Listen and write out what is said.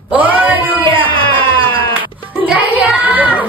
Oh, iya.